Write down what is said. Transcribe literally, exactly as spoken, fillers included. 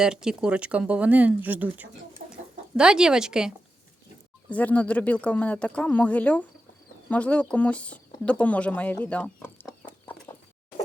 Ті курочкам, бо вони ждуть. Да, дівчатки? Зернодробілка в мене така, Могильов. Можливо, комусь допоможе моє відео.